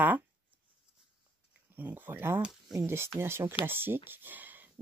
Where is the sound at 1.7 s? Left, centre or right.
Right.